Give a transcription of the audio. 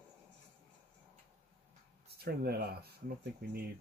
Let's turn that off. I don't think we need